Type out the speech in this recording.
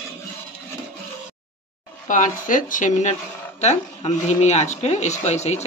5 से 6 मिनट तक हम धीमी आंच पे इसको ऐसे ही।